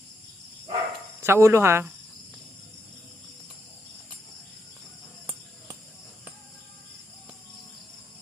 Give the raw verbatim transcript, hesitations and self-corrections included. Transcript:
Sa ulo ha.